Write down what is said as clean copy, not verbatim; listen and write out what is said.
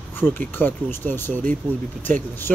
Crooked, cutthroat stuff, so they supposed to be protected.